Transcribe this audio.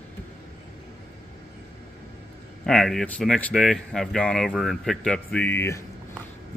Alrighty, it's the next day. I've gone over and picked up the